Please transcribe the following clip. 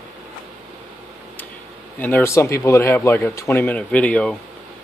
And there are some people that have like a 20-minute video.